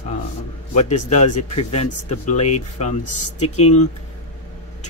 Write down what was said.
What this does, it prevents the blade from sticking to